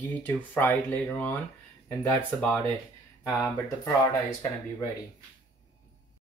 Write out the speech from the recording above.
Ghee to fry it later on, and that's about it. But the paratha is gonna be ready.